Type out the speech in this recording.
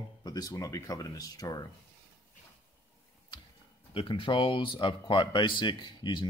but this will not be covered in this tutorial. The controls are quite basic, using